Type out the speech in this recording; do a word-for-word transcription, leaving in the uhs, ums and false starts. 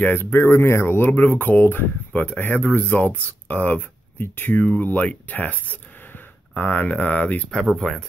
Guys, bear with me, I have a little bit of a cold, but I have the results of the two light tests on uh, these pepper plants.